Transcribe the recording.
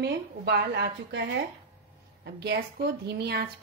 में उबाल आ चुका है। अब गैस को धीमी आंच।